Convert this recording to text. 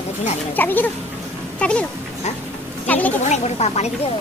चाबी दे दो, चाबी ले लो। हाँ? चाबी लेके। एक बोतल पानी दीजिए।